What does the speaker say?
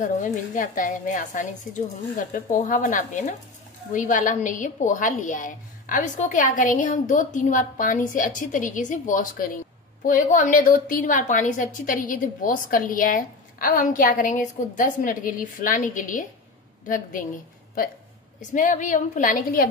घरों में मिल जाता है हमें आसानी से, जो हम घर पे पोहा बनाते हैं ना, वही वाला हमने ये पोहा लिया है। अब इसको क्या करेंगे, हम 2-3 बार पानी से अच्छी तरीके से वॉश करेंगे। पोहे को हमने 2-3 बार पानी से अच्छी तरीके से वॉश कर लिया है। अब हम क्या करेंगे, इसको 10 मिनट के लिए फुलाने के लिए रख देंगे। पर इसमें अभी हम फुलाने के लिए।